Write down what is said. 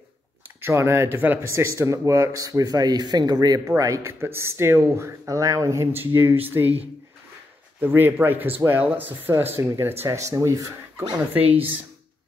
Trying to develop a system that works with a finger rear brake, but still allowing him to use the rear brake as well. That's the first thing we're going to test. Now we've got one of these.